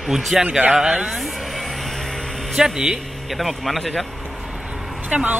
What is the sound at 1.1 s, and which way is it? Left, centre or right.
Speech, centre.